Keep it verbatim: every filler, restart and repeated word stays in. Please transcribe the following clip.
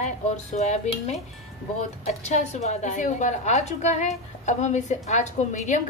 और सोयाबीन में बहुत अच्छा स्वाद आएगा। इसे उबाल आ चुका है। अब हम इसे आंच को मीडियम।